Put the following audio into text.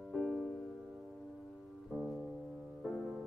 (no speech)